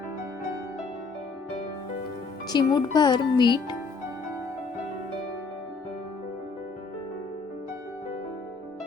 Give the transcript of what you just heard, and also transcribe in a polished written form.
चिमूटभर मीठ.